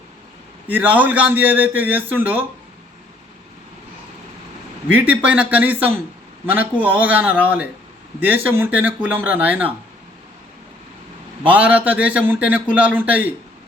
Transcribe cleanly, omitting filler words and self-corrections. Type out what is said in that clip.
ఈ రాహుల్ గాంధీ ఏదైతే చేస్తుండో వీటిపైన కనీసం మనకు అవగాహన రావాలి. దేశం ఉంటేనే కులం రా నాయన. భారతదేశం ఉంటేనే కులాలు ఉంటాయి.